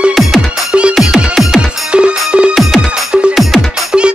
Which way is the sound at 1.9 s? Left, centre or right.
Right.